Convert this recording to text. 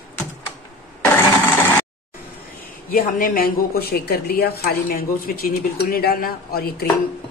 ये हमने मैंगो को शेक कर लिया, खाली मैंगो, उसमें चीनी बिल्कुल नहीं डालना। और ये क्रीम।